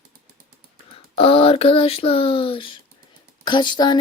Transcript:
Aa arkadaşlar. Kaç tane